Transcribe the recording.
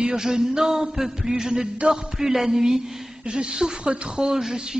Je n'en peux plus, je ne dors plus la nuit, je souffre trop, je suis